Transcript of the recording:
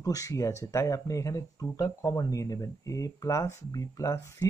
C আছে, তাই আপনি এখানে টুটা কমন নিয়ে নেবেন, A plus B plus C।